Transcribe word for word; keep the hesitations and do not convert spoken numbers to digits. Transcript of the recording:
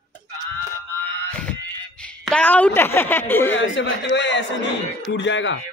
Out है। ऐसे मत हुए, ऐसे नहीं टूट जाएगा।